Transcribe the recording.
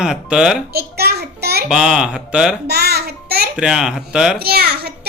71. 71. 72. 72. 73. 73.